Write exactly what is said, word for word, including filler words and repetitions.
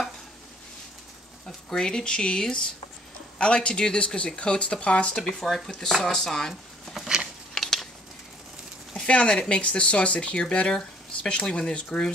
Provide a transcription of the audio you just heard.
Of grated cheese. I like to do this because it coats the pasta before I put the sauce on. I found that it makes the sauce adhere better, especially when there's grooves.